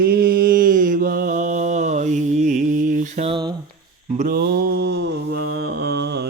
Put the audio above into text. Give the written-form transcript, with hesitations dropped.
దేవా ఈశా బ్రోవా.